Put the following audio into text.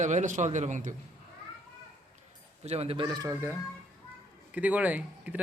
बैल स्टॉल दिला मग तो. पूजा म्हणते बैल स्टॉल द्या. किती गोळ आहे? किती?